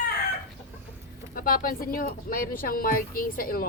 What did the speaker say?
Mapapansin nyo, mayroon siyang marking sa ilong.